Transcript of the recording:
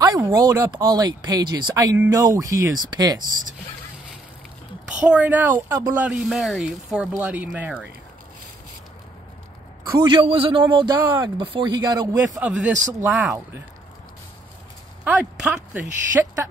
I rolled up all 8 pages. I know he is pissed. Pouring out a Bloody Mary for Bloody Mary. Cujo was a normal dog before he got a whiff of this loud. I popped the shit that